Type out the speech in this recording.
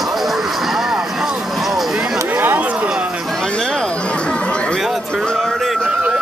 I know. Are we on the tournament already?